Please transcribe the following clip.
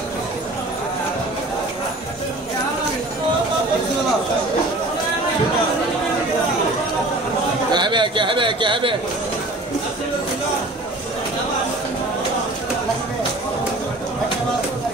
কে হবে, কে হবে, কে হবে?